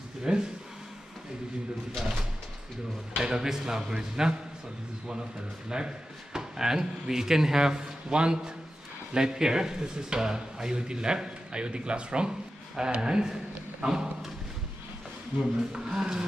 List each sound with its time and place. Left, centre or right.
0.2 s speech: centre
3.2 s speech: centre
5.7 s speech: centre
15.7 s speech: centre